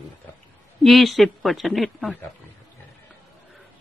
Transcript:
20 กว่าชนิดเนาะ ครับ